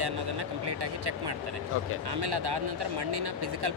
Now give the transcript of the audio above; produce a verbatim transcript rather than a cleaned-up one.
ಅನ್ನೋದನ್ನ ಕಂಪ್ಲೀಟ್ ಆಗಿ ಚೆಕ್ ಮಾಡ್ತಾರೆ. ಓಕೆ. ಆಮೇಲೆ ಅದಾದ ನಂತರ ಮಣ್ಣಿನ ಫಿಸಿಕಲ್.